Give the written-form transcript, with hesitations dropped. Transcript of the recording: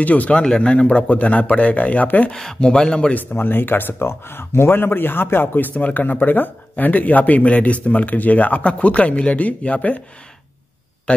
दीजिए। उसके बाद लैंडलाइन नंबर आपको देना पड़ेगा। यहाँ पे मोबाइल नंबर इस्तेमाल नहीं कर सकता हूँ, मोबाइल नंबर यहाँ पे आपको इस्तेमाल करना पड़ेगा। एंड यहाँ पे ईमेल आईडी इस्तेमाल कीजिएगा, अपना खुद का ईमेल आईडी यहाँ पे टाइप।